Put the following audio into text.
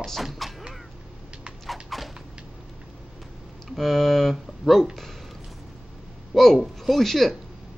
Awesome. Rope. Whoa, holy shit.